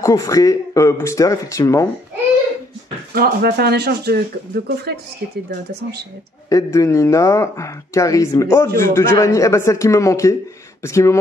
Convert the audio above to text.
Coffret, booster, effectivement. Non, on va faire un échange de coffrets, tout ce qui était de toute façon. Et de Nina, charisme. Oh, de Giovanni, eh ben celle qui me manquait. Parce qu'il me